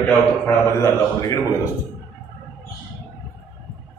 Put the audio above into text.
काय होतं, फळामध्ये दादा मुरलीकडे बघत असतो.